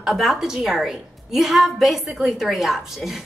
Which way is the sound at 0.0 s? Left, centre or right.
Centre.